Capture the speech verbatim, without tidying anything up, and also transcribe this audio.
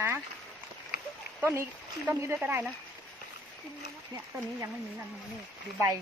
ต้นนี้ต้นนี้ด้วยก็ได้นะ เนี่ยต้นนี้ยังไม่มีนั่นนี่ดูใบ